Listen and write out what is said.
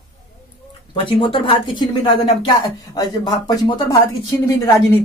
पश्चिमोत्तर भारत की छिन्न भिन्न राजधानी, अब क्या पश्चिमोत्तर भारत की छिन्न भिन्न राजनीति।